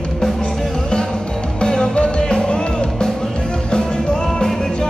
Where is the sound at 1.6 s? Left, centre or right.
Left.